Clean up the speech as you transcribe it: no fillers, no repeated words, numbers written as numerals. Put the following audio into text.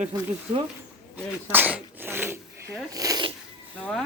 সন্তুষ্ট। এই শেষ দেওয়া।